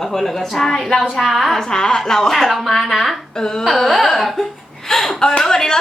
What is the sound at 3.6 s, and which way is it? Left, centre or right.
A woman's voice, centre.